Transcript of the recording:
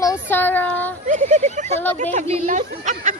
Hello, Sarah. Hello, baby.